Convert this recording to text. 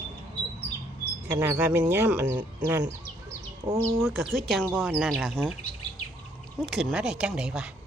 ขนาดว่าแม่นยามอันนั่น โอ้ย ก็คือจั่งบ่นั่นล่ะเหรอ มันขึ้นมาได้จั่งใดวะ